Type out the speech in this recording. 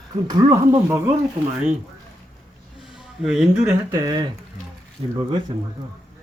그 불로 한번 먹어볼구만. 이거 인두리 할 때 먹었어, 먹어.